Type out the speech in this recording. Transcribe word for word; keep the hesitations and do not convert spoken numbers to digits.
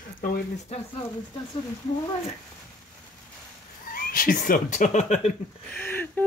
No, wait, Miss Tessa, Miss Tessa, there's more. She's so done.